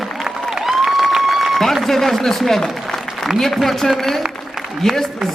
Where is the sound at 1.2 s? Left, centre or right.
Centre.